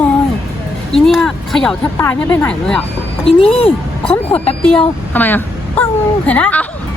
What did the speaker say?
ยอีเนี่ยเขย่าแทบตายไม่ไปไหนเลยอ่ะ อีนี่คว่ำขวดแป๊บเดียว ทำไมอ่ะ ปึ้งเห็นไหม เอ้า